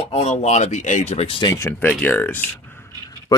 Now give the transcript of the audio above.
Own a lot of the Age of Extinction figures. But